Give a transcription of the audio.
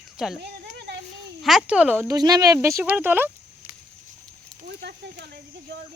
চলো। হ্যাঁ চলো, দুজনে বেশি করে তোলো। ওই পাশটায় চলো, এদিকে জল।